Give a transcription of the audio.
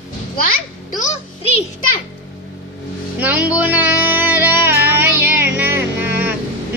1 2 3 start. ನಂಬು ನಾರಾಯಣನ.